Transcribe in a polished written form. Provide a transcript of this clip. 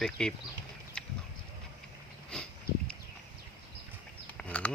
ไปกีบ